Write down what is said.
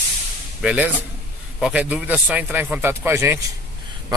Beleza? Qualquer dúvida é só entrar em contato com a gente.